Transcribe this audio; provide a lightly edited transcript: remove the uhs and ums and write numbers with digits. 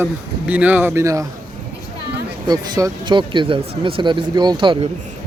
Bina bina. Yoksa çok gezersin. Mesela biz bir olta arıyoruz.